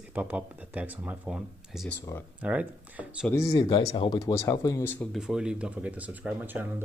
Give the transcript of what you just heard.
It pop up the text on my phone as you saw it. All right, so this is it, guys. I hope it was helpful and useful. Before you leave, don't forget to subscribe my channel.